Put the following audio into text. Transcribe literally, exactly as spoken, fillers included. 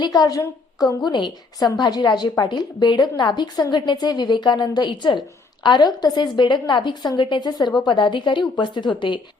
मल्लिकार्जुन कंगुने, संभाजीराजे पाटील, बेडग नाभिक संघटनेचे विवेकानंद इचल आरग तसेच बेडग नाभिक संघटनेचे सर्व पदाधिकारी उपस्थित होते.